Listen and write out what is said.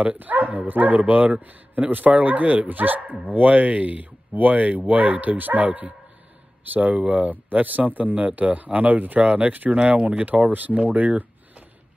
It with a little bit of butter, and it was fairly good. It was just way, way, way too smoky. So that's something that I know to try next year now. I want to get to harvest some more deer.